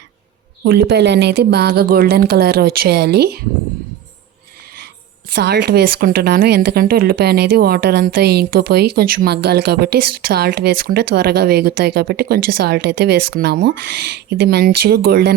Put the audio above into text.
ఉల్లిపాయలు అనేది బాగా గోల్డెన్ కలర్ వచ్చేయాలి. సాల్ట్ వేసుకుంటున్నాను, ఎందుకంటే ఉల్లిపాయ అనేది వాటర్ అంతా ఇంకిపోయి కొంచెం మగ్గాలి కాబట్టి సాల్ట్ వేసుకుంటే త్వరగా వేగుతాయి కాబట్టి కొంచెం సాల్ట్ అయితే వేసుకున్నాము. ఇది మంచిగా గోల్డెన్.